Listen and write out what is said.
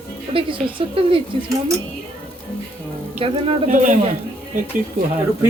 ওটা কি সর্ষের তেল দিচ্ছিস মামু? যাতে না ওটা দৌড়ে যায়। একটু একটু, হ্যাঁ।